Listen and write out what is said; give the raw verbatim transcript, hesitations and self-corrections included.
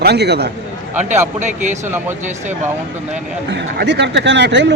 రాంగే కదా. అంటే అప్పుడే కేసు నమోదు చేస్తే బాగుంటుందని అనిపించింది. అది కరెక్ట్, కానీ ఆ టైంలో.